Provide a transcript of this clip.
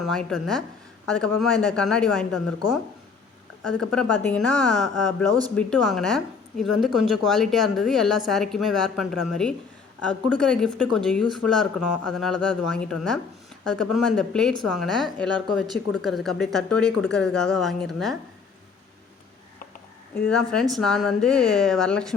வாங்கிட்டு வந்தேன். அதுக்கப்புறமா இந்த கண்ணாடி வாங்கிட்டு வந்திருக்கோம். அதுக்கப்புறம் பார்த்திங்கன்னா ப்ளவுஸ் பிட்டு வாங்கினேன். இது வந்து கொஞ்சம் குவாலிட்டியாக இருந்தது, எல்லா சாரீக்குமே வேர் பண்ணுற மாதிரி. கொடுக்குற கிஃப்ட்டு கொஞ்சம் யூஸ்ஃபுல்லாக இருக்கணும், அதனால தான் அது வாங்கிட்டு வந்தேன். அதுக்கப்புறமா இந்த பிளேட்ஸ் வாங்கினேன், எல்லாேருக்கும் வச்சு கொடுக்கறதுக்கு, அப்படியே தட்டோடையே கொடுக்கறதுக்காக வாங்கியிருந்தேன். இதுதான் ஃப்ரெண்ட்ஸ் நான் வந்து வரலட்சுமி.